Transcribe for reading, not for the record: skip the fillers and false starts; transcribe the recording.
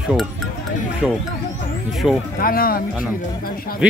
Show. Show. Show. Tá não, mentira. Tá não.